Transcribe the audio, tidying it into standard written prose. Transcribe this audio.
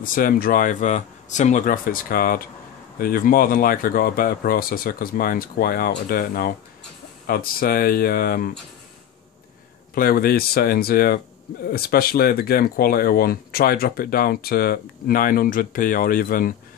The same driver, similar graphics card. You've more than likely got a better processor because mine's quite out of date now. I'd say play with these settings here, especially the game quality one. Try drop it down to 900p or even